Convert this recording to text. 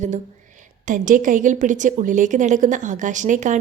തന്റെ കൈകൾ പിടിച്ച് ഉള്ളിലേക്ക് നടക്കുന്ന ആകാശിനെ.